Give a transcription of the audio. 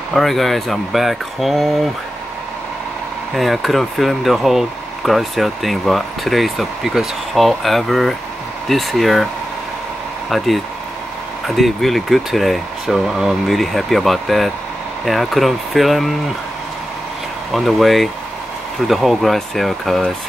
Alright guys, I'm back home and I couldn't film the whole garage sale thing, but today is the biggest haul ever this year. I did really good today, so I'm really happy about that. And I couldn't film on the way through the whole garage sale because